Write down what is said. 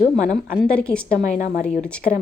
మనం అందరికీ ఇష్టమైన మరియు రుచికరమైన.